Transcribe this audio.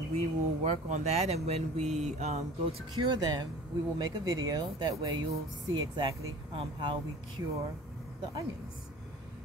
We will work on that, and when we go to cure them, we will make a video. That way you'll see exactly how we cure the onions.